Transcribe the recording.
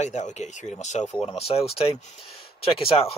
That will get you through to myself or one of my sales team. Check us out.